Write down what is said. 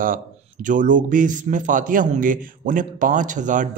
जो लोग भी इसमें फातिहा होंगे उन्हें $5000।